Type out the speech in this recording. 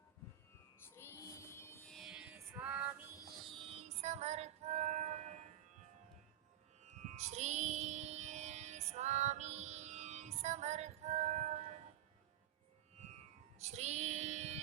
Shri Swami Samarth. Shri Swami Samarth. Shri.